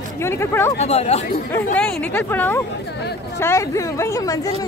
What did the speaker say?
क्यों निकल पड़ा हूँ? नहीं निकल पड़ा हूँ, शायद वही मंजिल में।